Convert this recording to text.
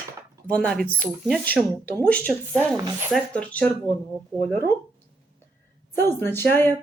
Вона відсутня. Чому? Тому що це у нас сектор червоного кольору. Це означає